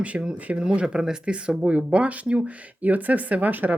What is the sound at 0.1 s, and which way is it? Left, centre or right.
Speech, right.